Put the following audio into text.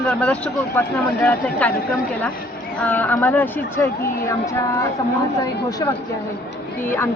नर्मदाष्टक उपासना मंडळाचा एक कार्यक्रम केला. आम्हाला अशी इच्छा आहे की आमच्या समूहाचं एक घोषवाक्य आहे की.